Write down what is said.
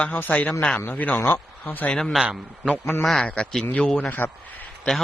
เฮาใส่นำน้ำเนาะพี่น้องเนาะ เฮาใส่นำน้ำ นกมันมาก็จริงอยู่นะครับ แต่เฮา